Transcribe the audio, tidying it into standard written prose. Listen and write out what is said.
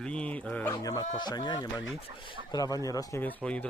Nie ma koszenia, nie ma nic. Trawa nie rośnie, więc moi drodzy,